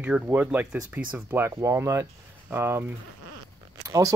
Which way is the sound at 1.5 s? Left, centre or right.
Right.